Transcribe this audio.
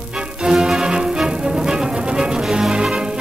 (no speech)